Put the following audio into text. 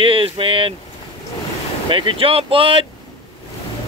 Is, man. Make her jump, bud.